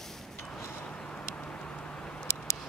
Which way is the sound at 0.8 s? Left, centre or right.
Left.